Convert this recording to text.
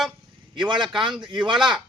ఇవాళ.